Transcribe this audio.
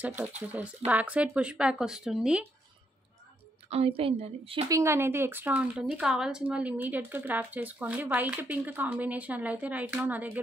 Set వచ్చేసేసి back side push back వస్తుంది. అయిపోయింది అది. షిప్పింగ్ అనేది ఎక్స్ట్రా ఉంటుంది. కావాల్సిన వాళ్ళు ఇమీడియట్గా గ్రాబ్ చేసుకోండి. వైట్ పింక్ కాంబినేషన్లో అయితే రైట్ now నా దగ్గర.